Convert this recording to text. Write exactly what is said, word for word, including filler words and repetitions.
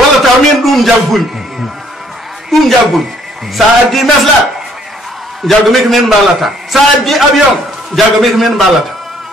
Walla taw min ɗum jaggumi, ɗum jaggumi. Sa addi mesla, jaggumi ko min ballata. Sa addi avion, jaggumi ko min ballata.